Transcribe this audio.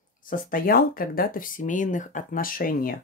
Состоял когда-то в семейных отношениях.